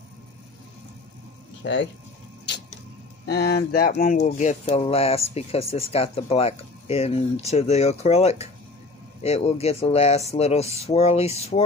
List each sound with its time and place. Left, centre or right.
1.6 s speech: left
3.3 s speech: left